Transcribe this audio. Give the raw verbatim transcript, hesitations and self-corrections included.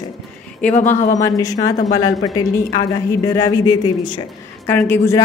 એવામાં હવામાન નિષ્ણાત અંબાલાલ પટેલની આગાહી ડરાવી દે તેવી છે, કારણ કે ગુજરાત.